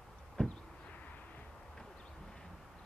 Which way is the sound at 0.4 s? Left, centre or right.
Centre.